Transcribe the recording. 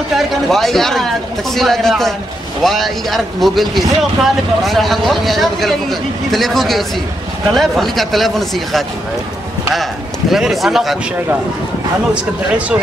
Waa iga arag tagsiilaa jirta, waa iga arag mobilkiisa. Niyo kaali bal saaxiib. Telefoonkiisii. Telefoon. Ninkaa telefoon siiga qaatay. Telefoon siiga Anaa ku qaatay. Sheegaa anuu iska daceyso.